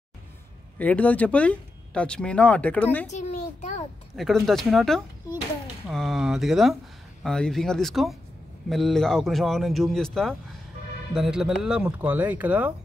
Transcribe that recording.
ఏంటిది అది చెప్పది? Touch me not. ఎక్కడుంది? ఎక్కడుంది touch me not? అది కదా. ఈ ఫింగర్ తీసుకో మెల్లగా. ఒక నిమిషం ఆగు, నేను జూమ్ చేస్తా. దాన్ని ఇట్లా మెల్లగా ముట్టుకోవాలి. ఇక్కడ.